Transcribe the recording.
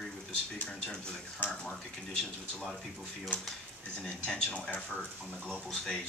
Agree with the speaker in terms of the current market conditions, which a lot of people feel is an intentional effort on the global stage.